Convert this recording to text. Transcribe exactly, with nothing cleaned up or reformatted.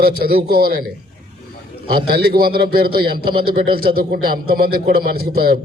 చదువుకోవాలని ఆ తల్లికి వందనం పేరుతో ఎంతమంది బిడ్డలు చదువుకుంటే అంతమందికి కూడా మనిషికి.